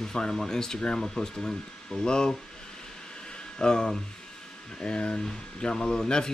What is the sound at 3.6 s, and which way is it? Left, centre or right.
Speech, left.